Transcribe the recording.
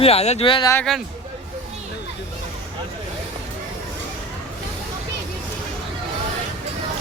હાલત જોયા લાયક.